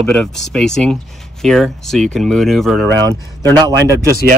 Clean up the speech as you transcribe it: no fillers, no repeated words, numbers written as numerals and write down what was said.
Bit of spacing here so you can maneuver it around. They're not lined up just yet.